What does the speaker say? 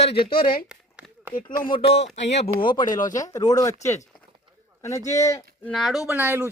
જતો રહે એટલો મોટો અહીંયા ભૂવો પડેલો છે રોડ વચ્ચે જ, અને જે નાડું બનાવેલું.